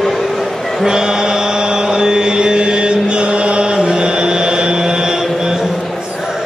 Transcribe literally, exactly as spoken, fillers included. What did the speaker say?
Proudly in the heavens.